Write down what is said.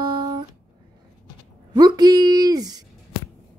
Rookies!